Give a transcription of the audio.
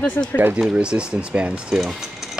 This is pretty. Got to do the resistance bands too.